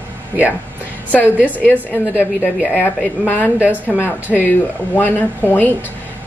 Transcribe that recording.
Yeah. So this is in the WW app. Mine does come out to 1 point.